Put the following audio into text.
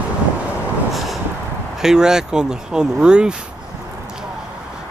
Hay rack on the roof.